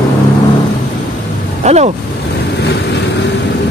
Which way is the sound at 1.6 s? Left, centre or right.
Right.